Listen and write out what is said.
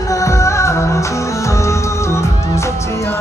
무섭지.